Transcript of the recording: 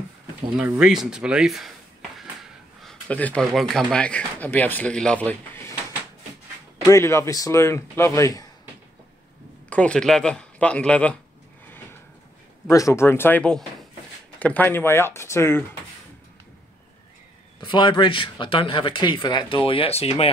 Well, no reason to believe that this boat won't come back and be absolutely lovely. Really lovely saloon, lovely quilted leather, buttoned leather, original broom table, companionway up to the flybridge. I don't have a key for that door yet, so you may